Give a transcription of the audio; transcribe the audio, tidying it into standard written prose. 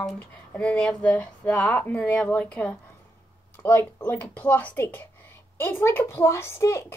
And then they have that, and then they have like a plastic. It's like a plastic.